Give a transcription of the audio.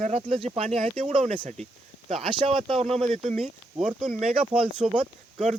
शरीरातलं जे पाणी आहे ते उडवण्यासाठी. तर अशा वातावरणामध्ये तुम्ही वरतून मेगाफॉल सोबत कर्ज.